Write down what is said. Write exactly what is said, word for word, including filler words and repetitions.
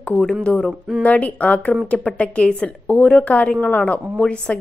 കൂടുന്തോറും നടി ആക്രമിക്കപ്പെട്ട കേസിൽ ഓരോ കാര്യങ്ങളാണ് മൊഴി.